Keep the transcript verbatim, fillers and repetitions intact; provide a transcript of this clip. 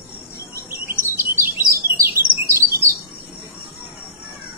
(no speech)